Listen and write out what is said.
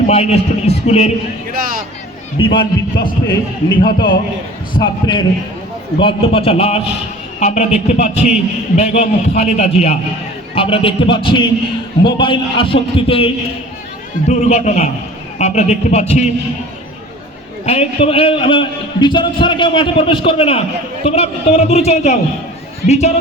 Milestone স্কুলের বিমান বিধ্বস্তে নিহত ছাত্রের গন্ধপচা লাশ আমরা দেখতে পাচ্ছি বেগম খালেদা জিয়া। আমরা দেখতে পাচ্ছি মোবাইল আসক্তিতে দুর্ঘটনা। আমরা দেখতে পাচ্ছি, বিচারক ছাড়া কেউ মাঠে প্রবেশ করবে না, তোমরা দূরে চলে যাও। বিচারক।